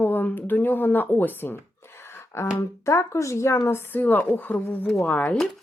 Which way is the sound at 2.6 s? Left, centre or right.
Left.